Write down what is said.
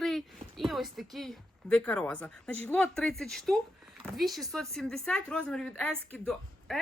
І ось такий дика роза. Значить, лот 30 штук, 2670, розмір від S до